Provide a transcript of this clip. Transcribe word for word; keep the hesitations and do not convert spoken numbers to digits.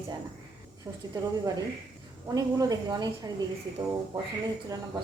চায় না। ষষ্ঠী তো রবিবারই। অনেকগুলো দেখি, অনেক শাড়ি দেখেছি, তো পছন্দ হচ্ছিলো না।